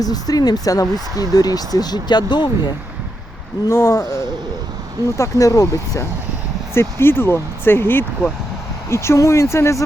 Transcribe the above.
Зустрінемося на вузькій доріжці. Життя довге, но ну так не робиться. Це підло, це гидко. І чому він це не зробив?